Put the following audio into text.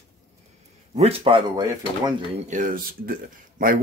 Which, by the way, if you're wondering, is my